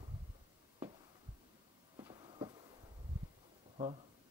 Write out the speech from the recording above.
Huh?